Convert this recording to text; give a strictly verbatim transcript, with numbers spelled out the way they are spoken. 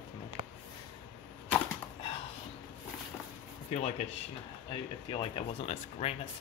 I feel like I sh I, I feel like that wasn't as green as.